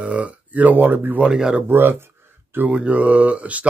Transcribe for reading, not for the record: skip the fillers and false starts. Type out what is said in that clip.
You don't want to be running out of breath doing your